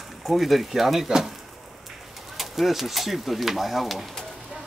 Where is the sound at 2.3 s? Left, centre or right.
Centre.